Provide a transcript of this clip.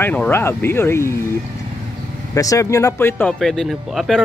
Rhino Beauty. Reserve nyo na po ito, pwede na po. Pero